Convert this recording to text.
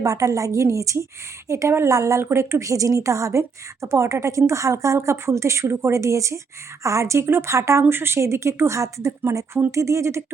Butter লাগিয়ে নিয়েছি। এটা আবার লাল লাল করে একটু ভেজে নিতে হবে। তো পরোটাটা কিন্তু হালকা হালকা ফুলতে শুরু করে দিয়েছে। আর যেগুলো ফাটা অংশ সেদিকে একটু হাত মানে খুন্তি দিয়ে যদি একটু।